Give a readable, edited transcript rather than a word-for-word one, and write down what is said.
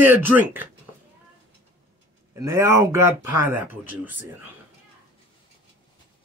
A drink. And they all got pineapple juice in them.